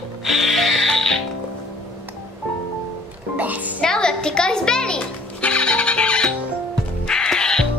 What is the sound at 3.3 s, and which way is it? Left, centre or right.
Music, right.